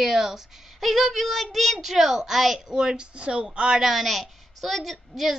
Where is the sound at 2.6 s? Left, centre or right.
Right.